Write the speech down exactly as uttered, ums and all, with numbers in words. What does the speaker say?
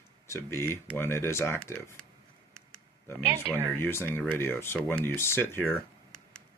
To be when it is active. That means when you're using the radio. So when you sit here,